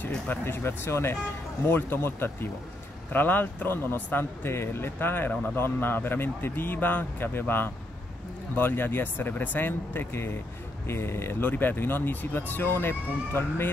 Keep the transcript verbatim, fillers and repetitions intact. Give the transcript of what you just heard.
Partecipazione molto molto attivo. Tra l'altro, nonostante l'età, era una donna veramente viva, che aveva voglia di essere presente, che, eh, lo ripeto, in ogni situazione, puntualmente.